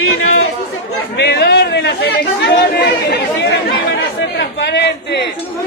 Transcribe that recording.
Vedor de las elecciones que dijeron que iban a ser transparentes.